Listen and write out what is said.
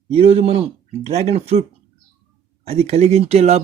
ఈరోజు మనం dragon fruit అది కలిగించే లాభ.